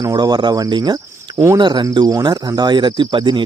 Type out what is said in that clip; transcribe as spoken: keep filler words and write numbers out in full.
வர்ற வண்டிங்க. ஓனர் ரெண்டு ஓனர். ரெண்டாயிரத்தி பதினெட்டு.